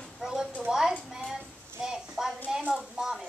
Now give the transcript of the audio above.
There lived a wise man by the name of Momit.